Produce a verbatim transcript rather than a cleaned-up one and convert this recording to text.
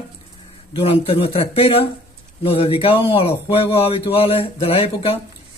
Durante nuestra espera nos dedicábamos a los juegos habituales de la época.